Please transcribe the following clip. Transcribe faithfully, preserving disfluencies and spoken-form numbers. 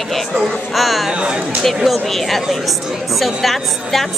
Uh, it will be, at least. So that's that's.